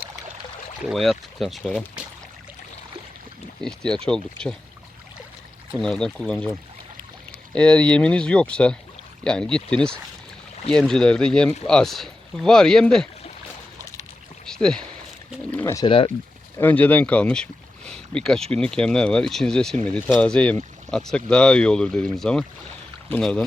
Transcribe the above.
Kovaya attıktan sonra ihtiyaç oldukça bunlardan kullanacağım. Eğer yeminiz yoksa, yani gittiniz yemcilerde yem az. Var yem de işte mesela önceden kalmış birkaç günlük yemler var. İçinize sinmedi. Taze yem atsak daha iyi olur dediğiniz zaman bunlardan.